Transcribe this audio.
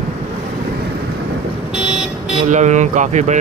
मतलब इन्होंने काफ़ी बड़े।